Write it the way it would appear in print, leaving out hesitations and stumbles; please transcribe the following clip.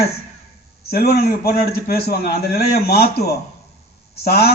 செல்வனுக்கு phone அடிச்சு பேசுவாங்க. அந்த நிலையை மாற்றுவோம்.